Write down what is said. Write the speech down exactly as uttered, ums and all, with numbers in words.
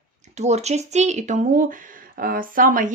творчості, і тому саме.